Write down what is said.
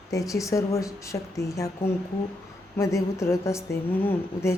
त्याची सर्व शक्ती ह्या कुंकूमध्ये उतरत असते. म्हणून उद्या.